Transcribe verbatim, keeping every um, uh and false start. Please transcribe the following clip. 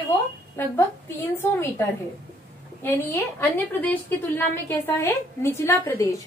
वो लगभग तीन सौ मीटर है, यानी ये अन्य प्रदेश की तुलना में कैसा है, निचला प्रदेश।